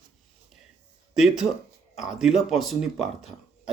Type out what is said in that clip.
तेथ आदिलापासून पार्था.